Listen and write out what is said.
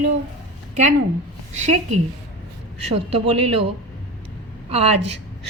কেন, সে কি? সত্য বলিল, আজ।